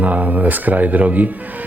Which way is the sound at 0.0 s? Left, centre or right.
Right.